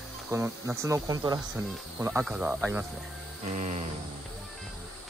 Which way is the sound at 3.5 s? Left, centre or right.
Right.